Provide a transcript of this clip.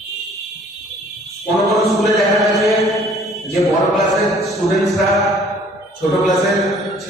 কোনো কোনো স্কুলে দেখা গেছে যে বড় ক্লাসের স্টুডেন্টসরা ছোট ক্লাসের।